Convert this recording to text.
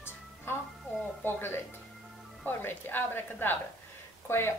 A, o, pogledajte. Pogledajte, abrakadabra, koja je